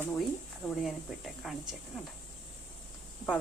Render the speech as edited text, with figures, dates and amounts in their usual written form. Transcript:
പോയി, അതുകൂടി ഞാനിപ്പോൾ ഇട്ടേ കാണിച്ചേക്കാം കണ്ടോ. അപ്പോൾ.